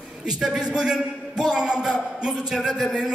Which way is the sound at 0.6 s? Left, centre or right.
Centre.